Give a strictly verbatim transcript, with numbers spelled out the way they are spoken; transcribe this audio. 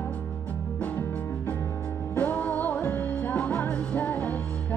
Your time has